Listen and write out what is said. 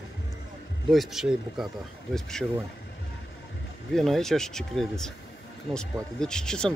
12 lei bucata, 12 roni. Vin aici și ce credeți? Că nu se poate. Deci ce se